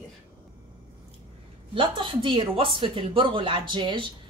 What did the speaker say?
لتحضير وصفة البرغل على الدجاج.